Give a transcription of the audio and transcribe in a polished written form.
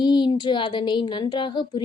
நீ இன்று அதனை நன்றாக.